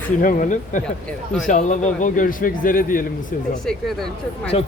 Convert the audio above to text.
Sinem Hanım. Ya, evet, İnşallah bol bol görüşmek üzere diyelim bu sezon. Teşekkür ederim. Çok mersi. Çok.